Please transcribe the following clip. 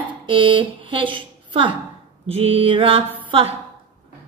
A H F, giraffe.